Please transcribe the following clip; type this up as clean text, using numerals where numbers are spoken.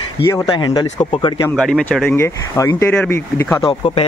ये होता है हैंडल, इसको पकड़ के हम गाड़ी में चढ़ेंगे। इंटीरियर भी दिखाता हूँ आपको।